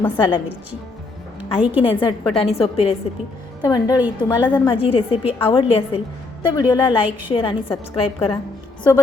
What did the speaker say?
मसाला मिरची. आहे की नाही झटपट आणि सोपी रेसिपी? तर मंडळी, तुम्हाला जर माझी रेसिपी आवडली असेल तर व्हिडिओला लाईक, शेअर आणि सबस्क्राईब करा. सोबत.